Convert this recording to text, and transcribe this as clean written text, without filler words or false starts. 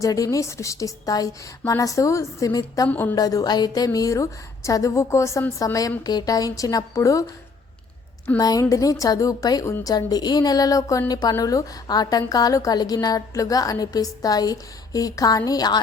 జడిని సృష్టిస్తాయి. మనసు స్థిమితం ఉండదు. అయితే మీరు చదువు కోసం సమయం కేటాయించినప్పుడు మైండ్ని చదువుపై ఉంచండి. ఈ నెలలో కొన్ని పనులు ఆటంకాలు కలిగినట్లుగా అనిపిస్తాయి. కానీ.